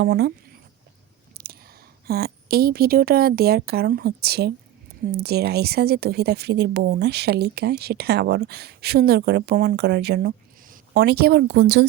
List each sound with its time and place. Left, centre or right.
0.0 s speech: right
2.0 s speech: right